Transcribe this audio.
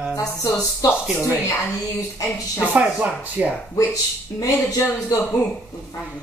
That's sort of stopped doing it, and they used empty shells. They fired blanks, yeah. Which made the Germans go, ooh,